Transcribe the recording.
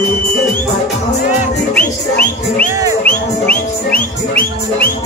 (no speech)